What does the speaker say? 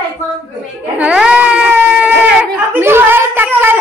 मिल गई टक्कर।